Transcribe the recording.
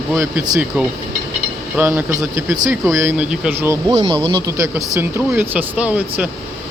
Або епіцикл. Правильно казати епіцикл, я іноді кажу обойма, воно тут якось центрується, ставиться.